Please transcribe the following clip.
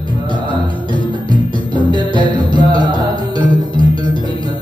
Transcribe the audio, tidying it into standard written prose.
උඩ බැලුවාලු.